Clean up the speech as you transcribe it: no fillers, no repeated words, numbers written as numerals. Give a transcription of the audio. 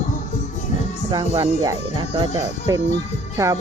รางวัลใหญ่นะก็จะเป็นชาว